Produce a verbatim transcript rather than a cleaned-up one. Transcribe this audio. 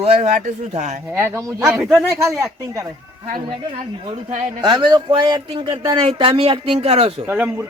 હોય વાટે શું થાય? હે ગમુજી. આ ભીતર નહીં, ખાલી એક્ટિંગ કરે. હારું હેડો ને, હાલ મોડું થાય ને. અમે તો કોઈ એક્ટિંગ કરતા નહીં, તમે એક્ટિંગ કરો છો. તો મૂર્ખ.